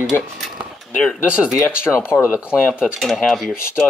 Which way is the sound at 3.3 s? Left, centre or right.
Centre.